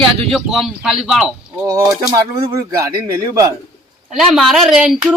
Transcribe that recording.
આ જોજો, કોમ ખાલી પાડો. ઓહો, ચમ આટલું બધું ગાડીને મેલ્યું બહાર? એટલે મારા રેન્ચુર.